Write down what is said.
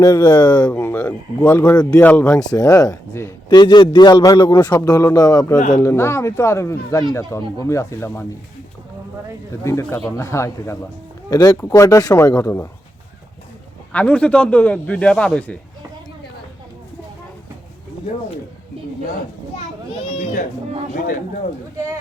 গোয়াল ঘরের দেয়াল ভাঙছে, হ্যাঁ? জি। তো এই যে দেয়াল ভাঙলো, কোনো শব্দ হলো না, আপনারা জানলেন না? না, আমি তো আর জানি না তো, আমি ঘুমিয়ে আসছিলাম। আমি তো দিনের কাজ না আইতে কাজ। এটা কয়টার সময় ঘটনা? আমি উঠছি তখন 2টা পার হয়েছে।